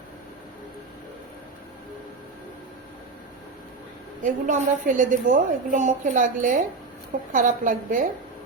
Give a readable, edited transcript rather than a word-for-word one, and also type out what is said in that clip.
এগুলো আমরা ফেলে দেব, এগুলো মুখে লাগলে খুব খারাপ লাগবে।